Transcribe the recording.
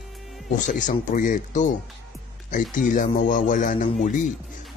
O sa isang proyekto ay tila mawawala ng muli.